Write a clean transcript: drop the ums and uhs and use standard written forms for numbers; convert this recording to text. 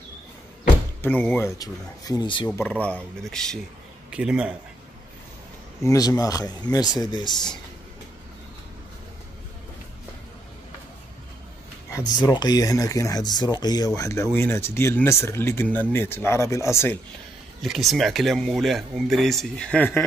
بنوات ولا finition برا ولا داك الشيء كيلمع. النجمة أخي مرسيدس، واحد الزروقيه هنا، كاين واحد الزروقيه، واحد العوينات ديال النسر اللي قلنا النيت العربي الأصيل اللي كيسمع كلام مولاه ومدريسي.